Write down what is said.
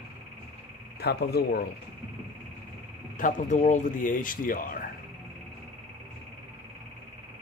Top of the world. Top of the world with the HDR.